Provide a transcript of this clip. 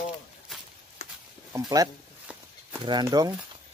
Komplet grandong.